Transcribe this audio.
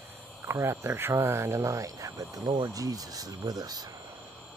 Crap they're trying tonight, but the Lord Jesus is with us.